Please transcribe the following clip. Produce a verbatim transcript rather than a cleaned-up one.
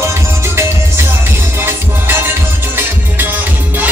Ntujya ubeshya kandi ntujya uhemuka.